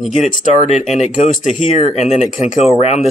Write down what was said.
You get it started and it goes to here, and then it can go around this.